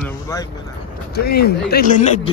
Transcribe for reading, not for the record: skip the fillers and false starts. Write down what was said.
The light went out. Damn, they letting that.